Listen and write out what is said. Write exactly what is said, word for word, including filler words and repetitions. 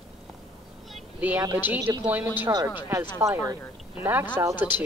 The Apogee deployment charge has fired. Max altitude.